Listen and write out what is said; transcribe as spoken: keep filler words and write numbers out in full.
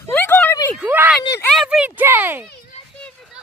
We're gonna be grinding every day.